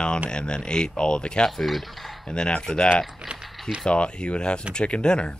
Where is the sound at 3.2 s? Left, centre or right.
Centre.